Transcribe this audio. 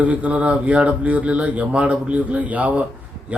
ಅಂಗವಿಕಲರ VRW ಇರಲಿಲ್ಲ, MRW ಇರಲಿಲ್ಲ, ಯಾವ.